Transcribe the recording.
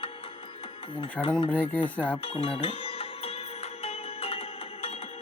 ఈయన sudden brake వేసి ఆపుకున్నాడు.